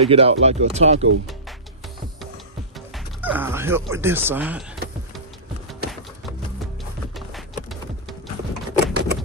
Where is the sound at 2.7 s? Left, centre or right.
Centre.